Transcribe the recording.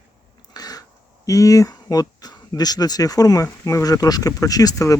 І от дійшли до цієї форми, ми вже трошки прочистили.